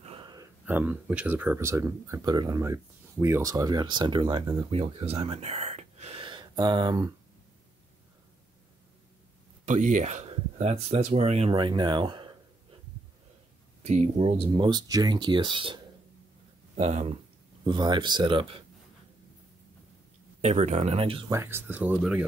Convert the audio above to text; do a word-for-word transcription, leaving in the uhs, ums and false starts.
Um, which has a purpose. I, I put it on my wheel, so I've got a center line in the wheel because I'm a nerd. Um, but yeah, that's, that's where I am right now. The world's most jankiest, um, Vive setup ever done, and I just waxed this a little bit ago.